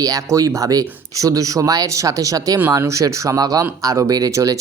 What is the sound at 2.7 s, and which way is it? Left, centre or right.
Speech, right.